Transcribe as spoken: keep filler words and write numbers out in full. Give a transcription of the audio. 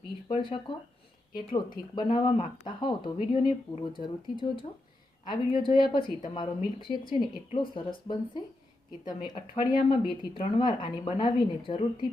પી પણ શકો. એટલો થીક બનાવવા માગતા હોવ તો વિડીયોને પૂરો જરૂરથી જોજો. આ વિડીયો જોયા પછી તમારો મિલ્કશેક છે ને એટલો સરસ બનશે કે તમે અઠવાડિયામાં બેથી ત્રણ વાર આને બનાવીને જરૂરથી.